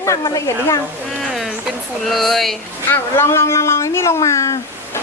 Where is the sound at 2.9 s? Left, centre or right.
Left.